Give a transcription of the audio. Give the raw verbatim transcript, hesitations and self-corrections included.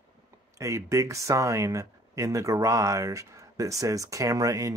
A big sign in the garage that says camera in.